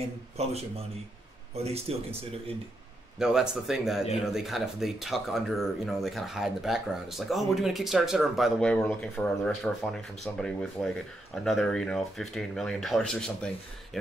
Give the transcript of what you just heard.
Publisher money, are they still considered indie? No, that's the thing that, you know, they kind of, they tuck under, you know, they kind of hide in the background. It's like, oh, we're doing a Kickstarter, et cetera. And by the way, we're looking for the rest of our funding from somebody with like another, you know, $15 million or something.